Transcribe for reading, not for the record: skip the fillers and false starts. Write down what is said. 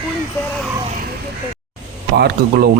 பார்க்குக்குள்ளே.